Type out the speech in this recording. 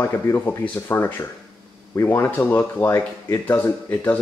Like a beautiful piece of furniture. We want it to look like it doesn't